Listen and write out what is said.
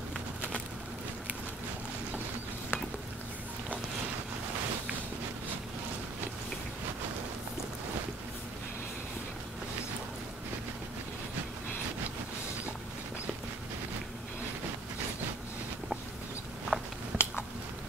(no speech)